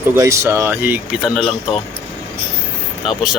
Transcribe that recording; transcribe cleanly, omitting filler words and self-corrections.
Ito guys, higpitan na lang to. Tapos.